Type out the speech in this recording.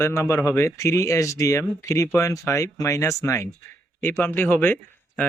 Number হবে 3SDM 3.5-9। এই পাম্পটি হবে।